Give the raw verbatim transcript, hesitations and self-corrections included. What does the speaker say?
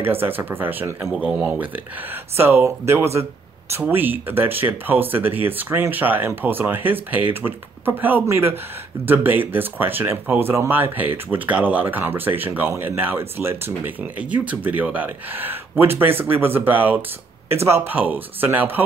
Guess that's her profession, and we'll go along with it. So there was a tweet that she had posted that he had screenshot and posted on his page, which propelled me to debate this question and pose it on my page, which got a lot of conversation going, and now it's led to me making a YouTube video about it, which basically was about, it's about Pose. So now Pose